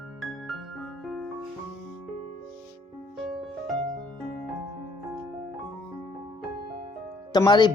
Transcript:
તમારી.